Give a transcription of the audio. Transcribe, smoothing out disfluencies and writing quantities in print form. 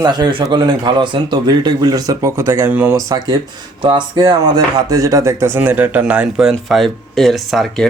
আশা করি সকলে অনেক ভালো আছেন। তো বিডিটেক বিল্ডার্সের পক্ষ থেকে আমি মোহাম্মদ সাকিব। তো আজকে আমাদের হাতে যেটা দেখতেছেন এটা একটা 9.5 এর সার্কিট।